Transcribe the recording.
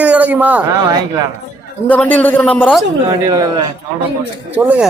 கிடைக்குமா? வாங்கிக்கலாம். இந்த வண்டியில் இருக்கிற நம்பரா? வண்டியில். சொல்லுங்க.